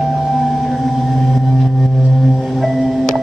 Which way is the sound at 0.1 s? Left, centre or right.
Centre.